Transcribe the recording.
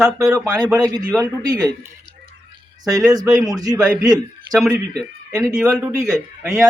વરસાદ પડ્યો, પાણી ભરાઈ ગયું, દિવાલ તૂટી ગઈ. શૈલેષભાઈ મુરજીભાઈ ભીલ, ચમડી પીપે, એની દિવાલ તૂટી ગઈ. અહીંયા.